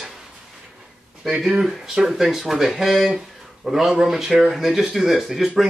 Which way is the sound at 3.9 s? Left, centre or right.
Centre.